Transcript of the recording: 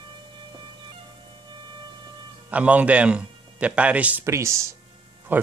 Among them, the parish priest for